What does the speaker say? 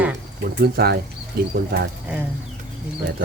บนพื้นทรายดินปนทราย เออ แต่